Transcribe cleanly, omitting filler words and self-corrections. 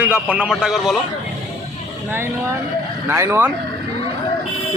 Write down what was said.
Phone নাম্বারটা একবার বলো। 91 91।